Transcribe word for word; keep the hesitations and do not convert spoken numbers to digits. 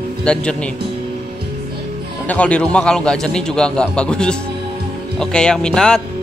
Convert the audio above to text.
Dan jernih. Karena kalau di rumah kalau nggak jernih juga nggak bagus. Oke, yang minat.